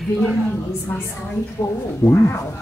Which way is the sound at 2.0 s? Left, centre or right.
Left.